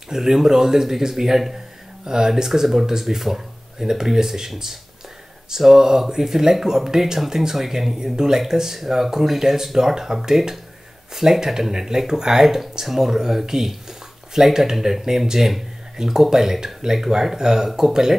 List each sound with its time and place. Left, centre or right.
0.1 s speech: centre
5.5 s speech: centre
8.0 s speech: right